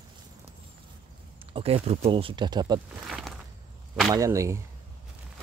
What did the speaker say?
Oke, berhubung sudah dapat lumayan nih.